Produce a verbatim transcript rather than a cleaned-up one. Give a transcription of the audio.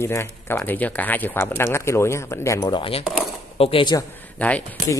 Như này, các bạn thấy chưa, cả hai chìa khóa vẫn đang ngắt cái lối nhá, vẫn đèn màu đỏ nhá. Ok chưa? Đấy. Thì.